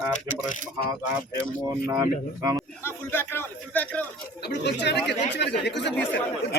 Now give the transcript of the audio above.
Full back రావాలి, full back రావాలి. కొంచెం వెనక్కి, కొంచెం వెనక్కి, ఎక్కువసేపు తీస్తారు.